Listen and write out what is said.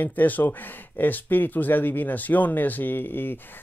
Eso, espíritus de adivinaciones y